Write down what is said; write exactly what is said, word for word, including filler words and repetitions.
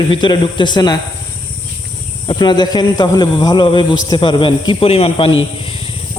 ভিতরে ঢুকতেছে না। আপনারা দেখেন, তাহলে ভালোভাবে বুঝতে পারবেন কি পরিমাণ পানি।